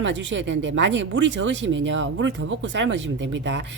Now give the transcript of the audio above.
주셔야 되는데 만약에 물이 적으시면요, 물을 더 붓고 삶아주시면 됩니다.